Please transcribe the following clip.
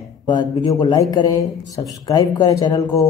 बाद वीडियो को लाइक करें, सब्सक्राइब करें चैनल को।